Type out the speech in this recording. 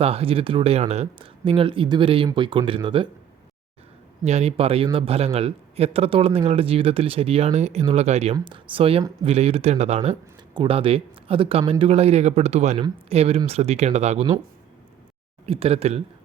സാഹചര്യത്തിലൂടെയാണ് നിങ്ങൾ ഇതുവരെയും പോയിക്കൊണ്ടിരുന്നത്. ഞാൻ ഈ പറയുന്ന ഫലങ്ങൾ എത്രത്തോളം നിങ്ങളുടെ ജീവിതത്തിൽ ശരിയാണ് എന്നുള്ള കാര്യം സ്വയം വിലയിരുത്തേണ്ടതാണ്. കൂടാതെ അത് കമൻറ്റുകളായി രേഖപ്പെടുത്തുവാനും ഏവരും ശ്രദ്ധിക്കേണ്ടതാകുന്നു. ഇത്തരത്തിൽ